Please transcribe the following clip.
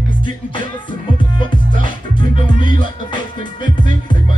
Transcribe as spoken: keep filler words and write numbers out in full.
Getting jealous and motherfuckers stop. Depend on me like the first and fifteen. They might.